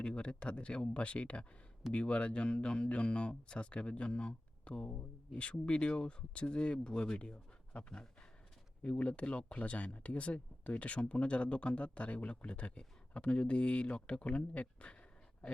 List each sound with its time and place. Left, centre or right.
0.0 s speech: left
4.9 s speech: left
8.8 s speech: left